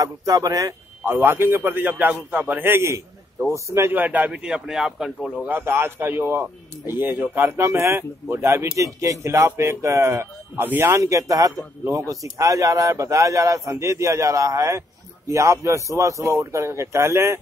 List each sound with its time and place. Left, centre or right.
0.0 s speech: right
1.0 s a man's voice: right; by 5.3 s centre
5.5 s a man's voice: right